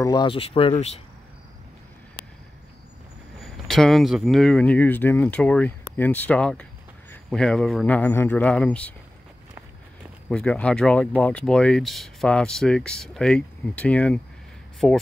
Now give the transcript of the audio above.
Fertilizer spreaders. Tons of new and used inventory in stock. We have over 900 items. We've got hydraulic box blades, 5, 6, 8, and 10, 4,